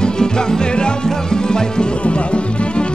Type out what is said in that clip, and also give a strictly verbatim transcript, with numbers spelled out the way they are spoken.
Kamerav kam fajkovav.